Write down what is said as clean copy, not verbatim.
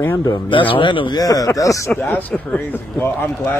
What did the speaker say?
Random. That's random, yeah. That's crazy. Well, I'm glad.